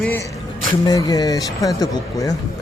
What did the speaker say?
금액에 10% 붙고요.